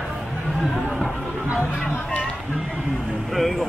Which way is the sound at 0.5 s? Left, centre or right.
Centre.